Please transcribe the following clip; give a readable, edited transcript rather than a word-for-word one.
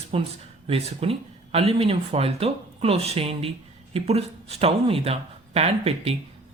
Spoons వేసుకుని aluminium ఫాయిల్తో close చేయండి. ఇప్పుడు స్టవ్ మీద ప్యాన్ పెట్టి.